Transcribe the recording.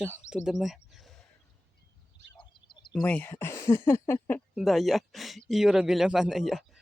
Туди ми. Да, я і Юра біля мене, я.